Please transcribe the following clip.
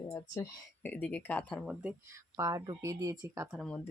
আছে। এদিকে কাঁথার মধ্যে পা ঢুকিয়ে দিয়েছি, কাঁথার মধ্যে।